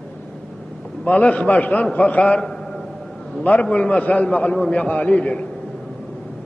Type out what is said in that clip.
Balık baştan kokar, ضرب المثل معلوم alidir.